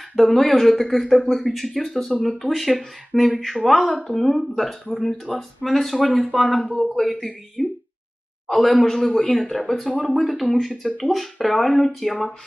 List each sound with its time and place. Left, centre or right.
0.2 s speech: centre
9.9 s speech: left
10.2 s speech: centre